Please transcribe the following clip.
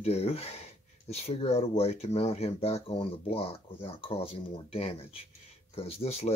Do is figure out a way to mount him back on the block without causing more damage, because this